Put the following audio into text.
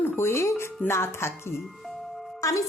হয়ে না থাকি। আমি।